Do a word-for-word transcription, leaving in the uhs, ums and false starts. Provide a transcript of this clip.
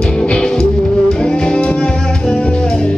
We're ready.